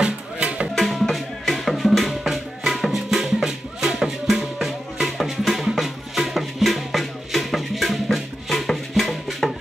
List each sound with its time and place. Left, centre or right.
0.0 s music: right
0.7 s music: centre